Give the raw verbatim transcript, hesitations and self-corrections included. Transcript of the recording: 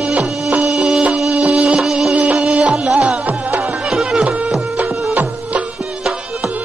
अल्लाह।